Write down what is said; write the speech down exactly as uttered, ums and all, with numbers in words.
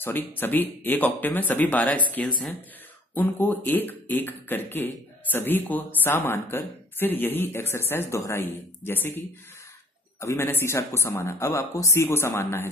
Sorry सभी एक Octave में सभी बारह स्केल्स हैं, उनको एक एक करके सभी को सा मानकर फिर यही एक्सरसाइज दोहराइए। जैसे कि अभी मैंने सी शार्प को सा माना, अब आपको सी को सा मानना है।